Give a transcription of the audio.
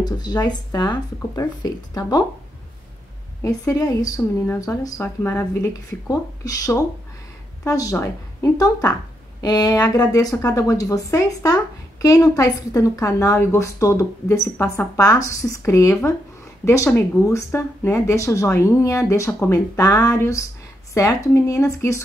Já está, ficou perfeito, tá bom? E seria isso, meninas. Olha só que maravilha que ficou, que show! Tá jóia. Então tá, agradeço a cada uma de vocês, tá? Quem não tá inscrita no canal e gostou desse passo a passo, se inscreva, deixa me gusta, né? Deixa o joinha, deixa comentários, certo, meninas? Que isso